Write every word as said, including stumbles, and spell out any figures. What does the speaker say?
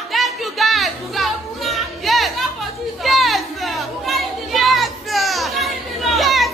Thank you guys. Yes. Yes. Yes. Yes.